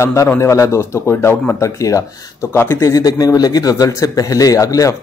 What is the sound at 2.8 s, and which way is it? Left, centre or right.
A man's voice, left.